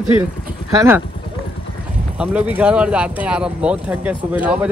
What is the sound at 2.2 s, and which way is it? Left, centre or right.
Speech, centre.